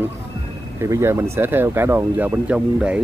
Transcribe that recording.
Thì bây giờ mình sẽ theo cả đoàn vào bên trong để.